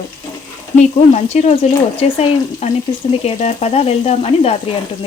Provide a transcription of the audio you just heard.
నీకు మంచి రోజులు వచ్చేసాయి అనిపిస్తుంది కేదార్, పద వెళ్దాం అని దాత్రి అంటుంది.